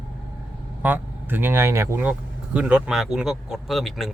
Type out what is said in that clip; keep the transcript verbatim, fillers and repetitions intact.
เพราะถึงยังไงเนี่ยคุณก็ขึ้นรถมาคุณก็กดเพิ่มอีกหนึ่ง